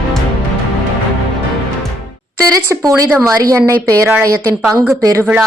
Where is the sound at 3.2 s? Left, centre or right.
Right.